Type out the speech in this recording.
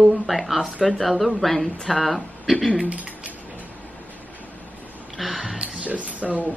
By Oscar de la Renta. It's just so